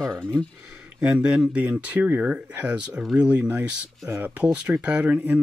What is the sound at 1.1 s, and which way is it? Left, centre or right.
Speech, centre.